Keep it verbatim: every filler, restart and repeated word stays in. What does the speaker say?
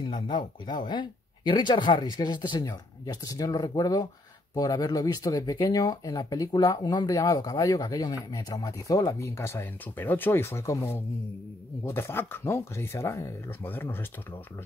Landau, cuidado, ¿eh? Y Richard Harris, que es este señor. Yo a este señor lo recuerdo por haberlo visto de pequeño en la película Un hombre llamado Caballo, que aquello me, me traumatizó, la vi en casa en Super ocho y fue como un, un what the fuck, ¿no? Que se dice ahora, eh, los modernos estos, los, los